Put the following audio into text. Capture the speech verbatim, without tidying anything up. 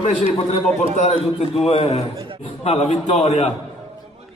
Me ce li potremmo portare tutte e due alla vittoria.